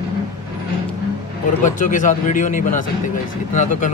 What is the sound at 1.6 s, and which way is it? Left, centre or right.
Speech, left.